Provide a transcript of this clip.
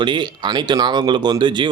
அனைத்து நாகங்களுக்கும் வந்து ஜீவ.